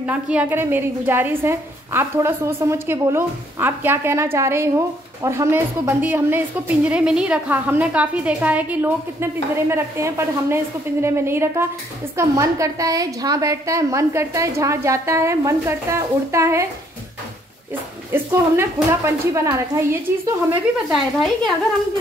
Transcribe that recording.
ना किया करें, मेरी गुजारिश है। आप थोड़ा सोच समझ के बोलो, आप क्या कहना चाह रहे हो। और हमने इसको पिंजरे में नहीं रखा। हमने काफ़ी देखा है कि लोग कितने पिंजरे में रखते हैं, पर हमने इसको पिंजरे में नहीं रखा। इसका मन करता है जहाँ बैठता है, मन करता है जहाँ जाता है, मन करता है उड़ता है। इसको हमने खुला पंछी बना रखा है। ये चीज़ तो हमें भी पता है भाई कि अगर हम